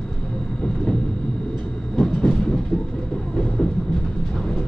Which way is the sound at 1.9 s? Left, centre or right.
Centre.